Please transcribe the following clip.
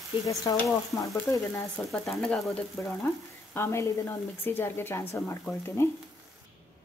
ಈಗ stove off ಮಾಡಿಬಿಟ್ಟು ಇದನ್ನು ಸ್ವಲ್ಪ ತಣ್ಣಗಾಗೋದಕ್ಕೆ ಬಿಡೋಣ. ಆಮೇಲೆ ಇದನ್ನು ಒಂದು ಮಿಕ್ಸಿ ಜಾರ್ಗೆ ಟ್ರಾನ್ಸ್ಫರ್ ಮಾಡ್ಕೊಳ್ತೀನಿ.